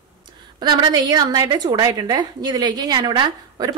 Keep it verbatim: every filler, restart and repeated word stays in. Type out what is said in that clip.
അപ്പോൾ നമ്മുടെ നെയ്യ് നന്നായിട്ട് ചൂടായിട്ടുണ്ട്. ഇനി ഇതിലേക്ക് ഞാനിവിടെ ഒരു